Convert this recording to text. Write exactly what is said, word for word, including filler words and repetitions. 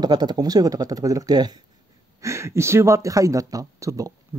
とがあったとか面白いことがあったとかじゃなくて、一周回ってはいになった。ちょっと。